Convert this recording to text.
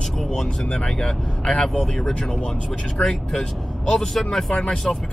School ones, and then I have all the original ones, which is great because all of a sudden I find myself